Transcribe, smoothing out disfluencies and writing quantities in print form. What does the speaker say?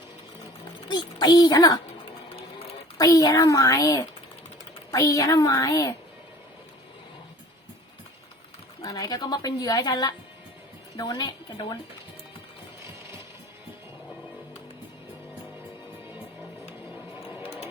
ตีฉันเหรอ ตีฉันทำไม ตีฉันทำไม ไหนๆแกก็มาเป็นเหยื่อให้ฉันละ โดนแน่แกโดน